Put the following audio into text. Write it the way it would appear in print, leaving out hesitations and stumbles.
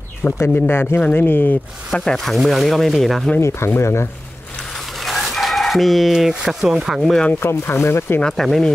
มันเป็นดินแดนที่มันไม่มีตั้งแต่ผังเมืองนี่ก็ไม่มีนะไม่มีผังเมืองนะ มีกระทรวงผังเมืองกรมผังเมืองก็จริงนะแต่ไม่มี